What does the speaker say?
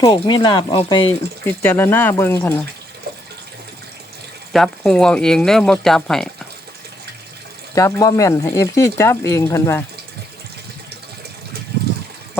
ชคมีลาภเอาไปพิจารณาเบิ่งพันนะ จับคู่เอาเองเด้อบ่จับให้ จับบ่แม่นให้ FC จับเองเพิ่นว่า